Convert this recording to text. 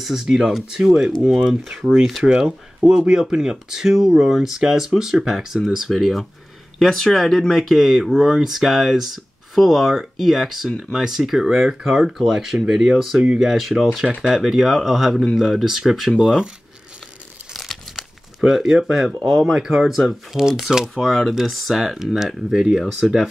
This is DDog281330. We'll be opening up two Roaring Skies booster packs in this video. Yesterday I did make a Roaring Skies Full Art EX and my Secret Rare card collection video, so you guys should all check that video out. I'll have it in the description below. But yep, I have all my cards I've pulled so far out of this set in that video, so